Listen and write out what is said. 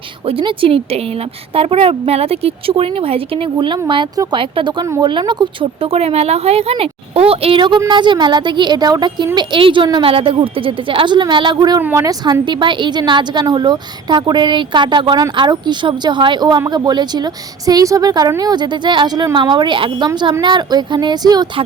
ওই জন্য চিনিরটাই নিলাম। তারপরে আর মেলাতে কিচ্ছু করিনি, ভাইজিকে নিয়ে ঘুরলাম, মাত্র কয়েকটা দোকান বললাম না, খুব ছোট্ট করে মেলা হয় এখানে। ও এইরকম না যে মেলাতে গিয়ে এটা ওটা কিনবে এই জন্য মেলাতে ঘুরতে যেতে চায়, আসলে মেলা ঘুরে ওর মনে শান্তি পায়। এই যে নাচ গান হলো, ঠাকুরের এই কাটা গড়ান, আরও কী সব যে হয় ও আমাকে বলেছিল, সেই সবের কারণেই ও যেতে চায়। আসলে মামাবাড়ি একদম সামনে, আর ওইখানে এসেই ও থাকে।